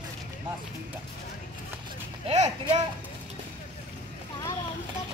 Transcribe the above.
మా స్పీడ్గా. ఏ తిరిగా.